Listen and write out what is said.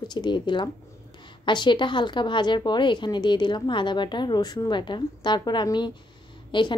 কুচি দিয়ে দিলাম। আর সেটা হালকা ভাজার পরে এখানে দিয়ে দিলাম আদা বাটা, রসুন বাটা। তারপর আমি এখানে